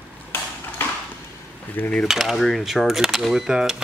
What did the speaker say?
You're going to need a battery and a charger to go with that.